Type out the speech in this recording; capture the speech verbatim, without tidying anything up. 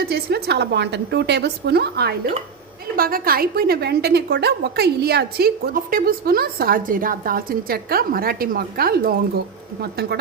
చేసినా చాలా బాగుంటుంది. Two table spoon oil. Oil బాగా కాయిపోయిన వెంటనే కూడా ఒక ఇలియాచి, half table spoon సాజీరా, దాల్చిన చెక్క, మరాఠీ మొగ్గ, లవంగు మొత్తం కూడా.